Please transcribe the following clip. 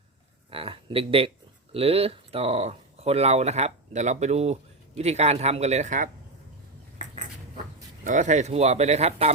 เด็กๆหรือต่อคนเรานะครับ เดี๋ยวเราไปดูวิธีการทำกันเลยนะครับ แล้วก็ใส่ถั่วไปเลยครับตาม